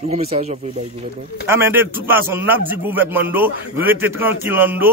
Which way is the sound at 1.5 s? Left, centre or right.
Centre.